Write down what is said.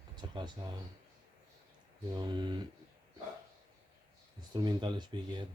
At saka sa yung instrumental speaker.